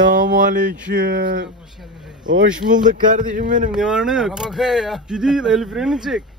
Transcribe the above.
Selamünaleyküm. Hoş bulduk kardeşim benim. Ne var ne yok? Araba kaya ya. Gidiyor, el freni çek.